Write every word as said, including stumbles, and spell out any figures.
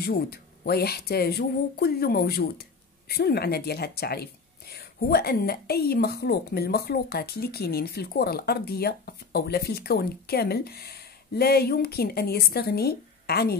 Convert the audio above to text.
موجود ويحتاجه كل موجود. شنو المعنى ديال هذا التعريف؟ هو أن أي مخلوق من المخلوقات اللي كاينين في الكرة الأرضية أو لا في الكون كامل لا يمكن أن يستغني عن.